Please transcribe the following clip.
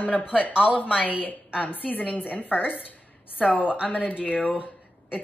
I'm gonna put all of my seasonings in first. So I'm gonna do, it's